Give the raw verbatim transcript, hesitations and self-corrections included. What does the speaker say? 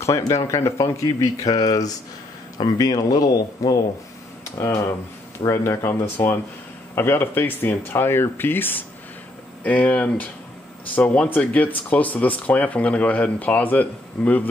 Clamped down kind of funky because I'm being a little, little um, redneck on this one. I've got to face the entire piece, and so once it gets close to this clamp, I'm gonna go ahead and pause it, move